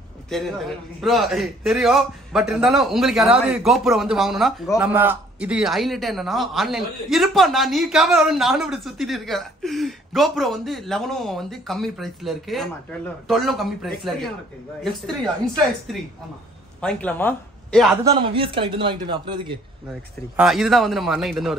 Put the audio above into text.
தெரியும் தெரியும் ப்ரோ, தெரியும். பட் இருந்தாலும் உங்களுக்கு யாராவது கோபுரம் வந்து வாங்கணும்னா நம்ம இது ஹைலைட் என்னன்னா ஆன்லைன் இருப்பா. நான் நீ கேமரா நானும் இப்படி சுத்திட்டு இருக்கேன். கோபுரம் வந்து லெவலும் வந்து கம்மி பிரைஸ்ல இருக்கு, 12 கம்மி பிரைஸ்ல இருக்கு. X3 Insta X3 ஆமா வாங்கிக்கலாமா? ஏ அதுதான் நம்ம விஎஸ் கனெக்ட் வந்து வாங்கிட்டோமே, அப்புறம் எதுக்கு X3. இதுதான் வந்து நம்ம அண்ணன் கிட்ட இருந்து.